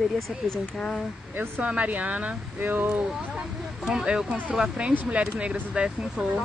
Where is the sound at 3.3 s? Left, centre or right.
Centre.